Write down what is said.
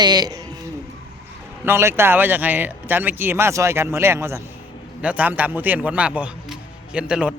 น้องเล็กตาว่าอยากให้อาจารย์เมื่อกี้มาซอยกันมื้อแลงว่าซั่น เดี๋ยวถามอุเทนก่อนมาบ่ เห็นแต่รถ